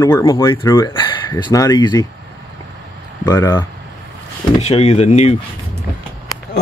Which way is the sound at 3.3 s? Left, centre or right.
Centre.